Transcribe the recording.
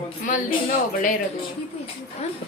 ಮಲ್ದಿನ ಒಬ್ಬಳೇ ಇರೋದು.